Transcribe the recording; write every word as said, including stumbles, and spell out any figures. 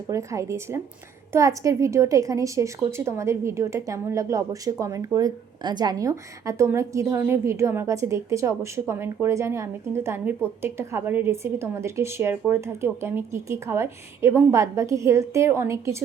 করে খাইয়ে দিয়েছিলাম। তো আজকের ভিডিওটা এখানেই শেষ করছি। তোমাদের ভিডিওটা কেমন লাগলো অবশ্যই কমেন্ট করে জানিও, আর তোমরা কী ধরনের ভিডিও আমার কাছে দেখতে চাও অবশ্যই কমেন্ট করে জানিও। আমি কিন্তু তানভীর প্রত্যেকটা খাবারের রেসিপি তোমাদেরকে শেয়ার করে থাকি, ওকে আমি কী কী খাওয়াই এবং বাদবাকি হেলথের অনেক কিছু।